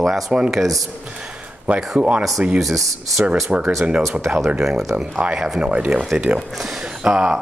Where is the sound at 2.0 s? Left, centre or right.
Right.